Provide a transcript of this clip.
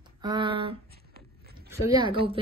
So yeah, go.